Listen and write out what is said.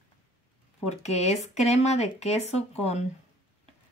Porque es crema de queso con